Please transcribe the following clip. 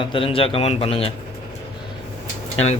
தெரிஞ்சால் கமெண்ட் பண்ணுங்கள். எனக்கு.